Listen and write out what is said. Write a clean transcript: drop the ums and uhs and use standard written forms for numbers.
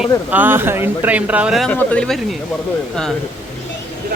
ആ, ടൈം ട്രാവലറാണ് മൊത്തത്തിൽ വരുന്നത്. ആ.